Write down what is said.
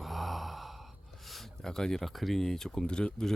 아, 야간이라 그린이 조금 느려.